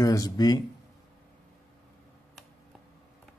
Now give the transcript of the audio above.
USB.